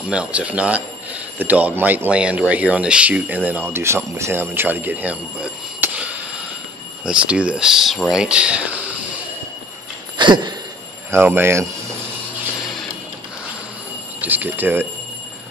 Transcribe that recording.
Else. If not, the dog might land right here on this chute, and then I'll do something with him and try to get him. But let's do this, right? Oh man. Just get to it.